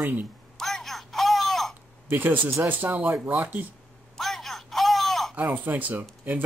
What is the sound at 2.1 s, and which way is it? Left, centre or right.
Speech, right.